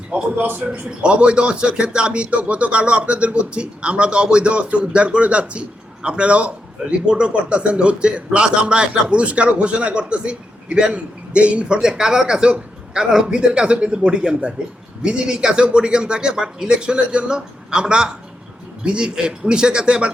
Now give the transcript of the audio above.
অবৈধ অস্ত্রের ক্ষেত্রে আমি তো গতকালও আপনাদের বলছি, আমরা তো অবৈধ অস্ত্র উদ্ধার করে যাচ্ছি, আপনারাও রিপোর্টও করতেছেন যে হচ্ছে, প্লাস আমরা একটা পুরস্কারও ঘোষণা করতেছি। ইভেন যে ইনফর্ম কারার কাছেও, কারারক্ষীদের কাছেও কিন্তু বডি ক্যাম্প থাকে, বিজিবির কাছেও বডি ক্যাম্প থাকে, বাট ইলেকশনের জন্য আমরা পুলিশের কাছে আবার।